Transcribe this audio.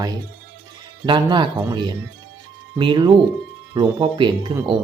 ด้านหน้าของเหรียญ มีรูปหลวงพ่อเปลี่ยนครึ่งองค์